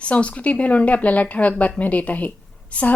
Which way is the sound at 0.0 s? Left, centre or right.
Left.